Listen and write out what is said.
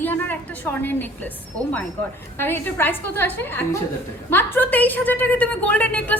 রিয়ানার একটা স্বর্ণের নেকলেস, ও মাই গড! তাহলে এটার প্রাইস কত আসে এখন? 23,000 টাকা। মাত্র 23,000 টাকায় তুমি গোল্ডেন নেকলেস।